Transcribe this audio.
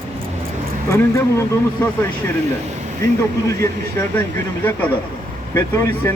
Önünde bulunduğumuz Sasa iş yerinde 1970'lerden günümüze kadar Petrol İş.